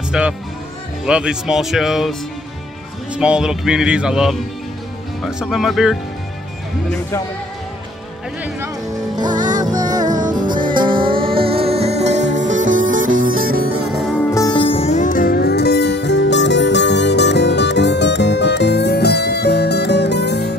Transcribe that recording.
Stuff. Love these small shows, small little communities. I love them. Something in my beard? Didn't even tell me. I didn't know.